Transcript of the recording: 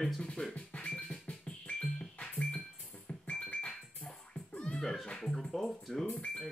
Too quick. You gotta jump over both, dude.